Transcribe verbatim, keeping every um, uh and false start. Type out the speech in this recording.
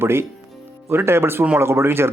പൊടി, ഒരു table spoon മുളക് പൊടിയും ചേർത്ത്.